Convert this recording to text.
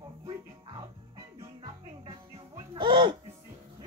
Freaking out and do nothing that you would not like to see.